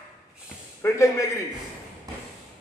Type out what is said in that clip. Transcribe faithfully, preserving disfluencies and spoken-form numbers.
Front leg make.